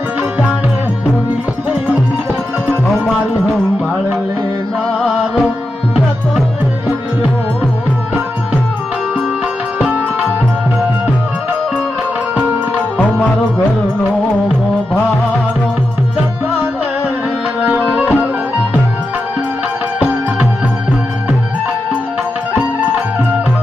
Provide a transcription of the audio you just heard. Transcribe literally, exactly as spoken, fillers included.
જાણે પૂરી થઈ જાય. અમારી સંભાળ લેનારો જતો રહ્યો. અમારો ઘરનો મોભારો જતો રે રહ્યો.